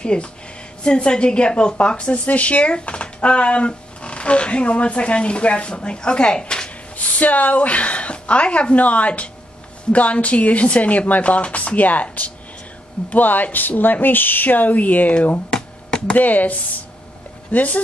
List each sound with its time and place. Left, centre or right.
0.0 s a woman's voice: left
7.0 s speech: left